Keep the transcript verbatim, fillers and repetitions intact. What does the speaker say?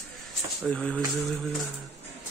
ओए होए होए होए होए।